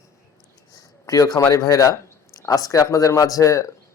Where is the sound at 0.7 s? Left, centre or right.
Left.